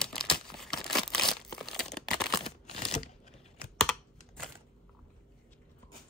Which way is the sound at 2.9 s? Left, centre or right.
Left.